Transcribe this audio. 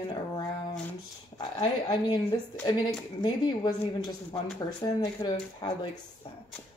Around. I mean, it maybe it wasn't even just one person. They could have had like